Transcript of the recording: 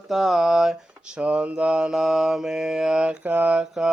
তাই সন্ধ্যা নামে একাকার।